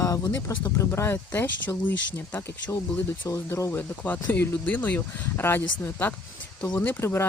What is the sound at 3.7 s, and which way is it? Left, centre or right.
Speech, left.